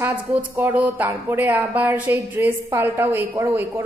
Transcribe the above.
সাজগোজ করো, তারপরে আবার সেই ড্রেস পাল্টাও, এই করো ওই করো।